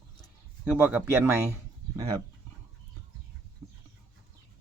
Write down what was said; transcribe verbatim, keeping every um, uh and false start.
คือบอกกับเปลี่ยนใหม่นะครับ